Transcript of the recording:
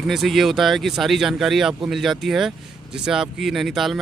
देखने से ये होता है कि सारी जानकारी आपको मिल जाती है, जिससे आपकी नैनीताल में।